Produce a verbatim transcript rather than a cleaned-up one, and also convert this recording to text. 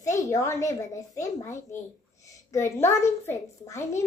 Say your name when I say my name. Good morning, friends. My name